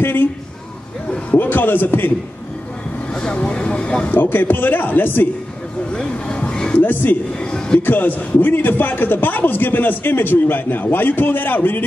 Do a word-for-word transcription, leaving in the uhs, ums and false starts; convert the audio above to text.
Penny? What color is a penny? Okay, pull it out. Let's see it. Let's see it. Because we need to find, because the Bible's giving us imagery right now. While you pull that out, read it.